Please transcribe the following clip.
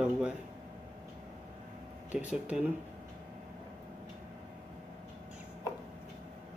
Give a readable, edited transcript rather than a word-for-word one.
हुआ है, देख सकते हैं ना।